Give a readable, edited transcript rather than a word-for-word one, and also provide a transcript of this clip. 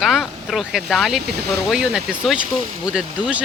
Трохи далі під горою на пісочку буде дуже.